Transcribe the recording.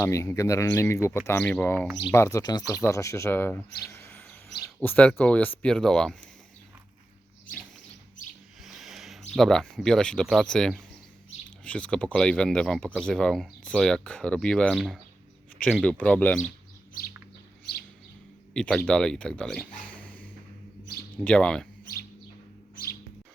Generalnymi głupotami, bo bardzo często zdarza się, że usterką jest pierdoła. Dobra, biorę się do pracy. Wszystko po kolei będę Wam pokazywał, co jak robiłem, w czym był problem i tak dalej, i tak dalej. Działamy.